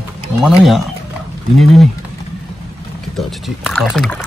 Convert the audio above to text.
Yang mana nih ya? Ini nih. Kita cuci langsung.